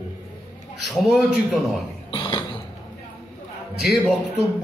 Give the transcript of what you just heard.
সময়োচিত নয়। যে বক্তব্য।